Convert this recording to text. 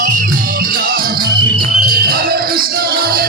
Ram Ram, Hare Hare. Hare Krishna, Hare.